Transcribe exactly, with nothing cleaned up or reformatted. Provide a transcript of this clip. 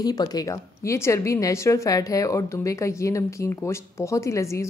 ही पकेगा। ये चर्बी natural fat है और दुम्बे का ये नमकीन गोश्त बहुत ही लजीज।